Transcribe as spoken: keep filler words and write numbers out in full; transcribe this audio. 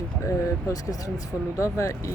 Polskie Stronnictwo Ludowe.